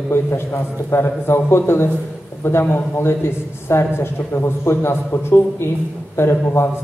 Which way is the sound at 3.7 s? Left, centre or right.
Left.